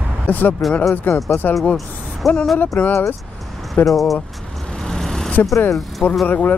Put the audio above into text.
Es la primera vez que me pasa algo. Bueno, no es la primera vez, pero siempre por lo regular.